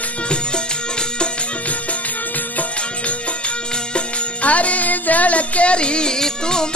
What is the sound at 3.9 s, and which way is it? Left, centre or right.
Music, left.